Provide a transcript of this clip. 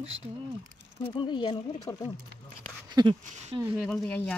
बुस्थु मेगन गैया बोरै थरदों? मेगन गैया।